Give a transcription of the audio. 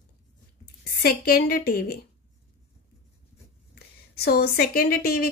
Second TV. So second TV.